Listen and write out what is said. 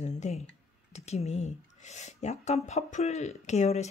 드는데 느낌이 약간 퍼플 계열의.